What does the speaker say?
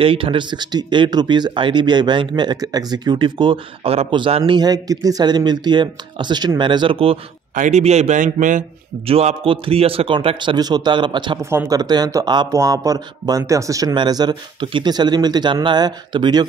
868 rupees IDBI bank में एक executive को। अगर आपको जाननी है कितनी सैलरी मिलती है असिस्टेंट मैनेजर को IDBI bank में, जो आपको 3 इयर्स का कॉन्ट्रैक्ट सर्विस होता है, अगर आप अच्छा परफॉर्म करते हैं तो आप वहाँ पर बनते हैं असिस्टेंट मैनेजर। तो कितनी सैलरी मिलती है जानना है तो वीडियो।